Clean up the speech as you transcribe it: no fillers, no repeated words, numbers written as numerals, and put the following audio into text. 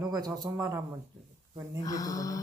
누가 조선말 하면 그 남겨두고.